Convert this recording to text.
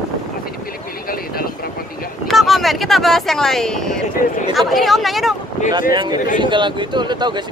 Masih dipilih-pilih kali dalam berapa tiga? No comment, kita bahas yang lain. Apa ini Om nanya dong? Dan yang single lagu itu lu tau gak sih?